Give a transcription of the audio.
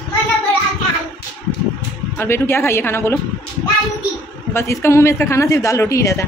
और बेटू क्या खाइए खाना बोलो? बस इसका मुंह में इसका खाना सिर्फ दाल रोटी ही रहता है।